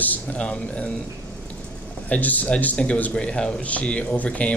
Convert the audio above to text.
And I just think it was great how she overcame.